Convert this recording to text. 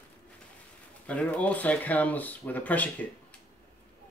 But it also comes with a pressure kit.